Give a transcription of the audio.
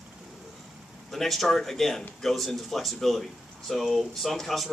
The next chart, again, goes into flexibility. So some customers